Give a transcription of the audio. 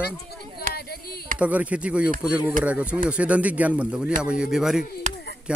तगर खेतीको यो प्रोजेक्ट वर्क गरिरहेको छौँ। यो सैद्धान्तिक ज्ञान भन्दा पनि अब यो व्यवहारिक।